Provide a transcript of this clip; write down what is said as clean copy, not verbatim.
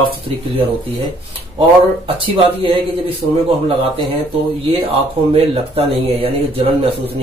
सुथरी क्लियर होती है। और अच्छी बात यह है कि जब इस सुरमे को हम लगाते हैं तो ये आंखों में लगता नहीं है, यानी कि जलन महसूस नहीं।